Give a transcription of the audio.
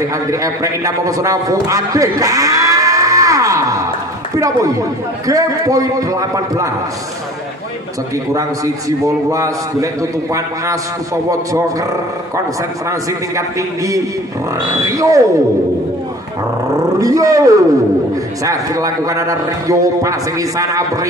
Andri Epre Indah memesona Fuad Deka. Pindah poin, game point 18. Ceki kurang 1 18, golek tutupan as utawa joker, konsentrasi tingkat tinggi. Rio saya dilakukan ada Rio passing di sana.